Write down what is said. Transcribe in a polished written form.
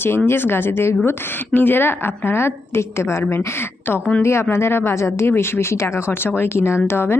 Changes, গাছেদের growth নিজেরা আপনারা দেখতে পারবেন। তখন দিয়ে আপনাদের আর বাজার দিয়ে বেশি বেশি টাকা খরচা করে কিনে আনতে হবে।